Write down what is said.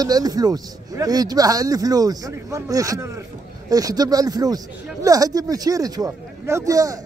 الفلوس، يجمع الفلوس، يخدم على الفلوس. لا، هذه ماشي رشوة، هذه.